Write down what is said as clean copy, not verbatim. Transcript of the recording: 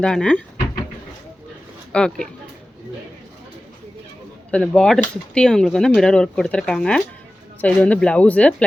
தானே? Okay. So இந்த border சுற்றி உங்களுக்கு வந்து மிரர் ஒர்க் கொடுத்துருக்காங்க. ஸோ இது வந்து ப்ளவுஸு.